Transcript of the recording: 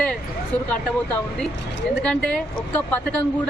సురుకు అంటబోతా ఉంది. ఎందుకంటే ఒక్క పథకం కూడా.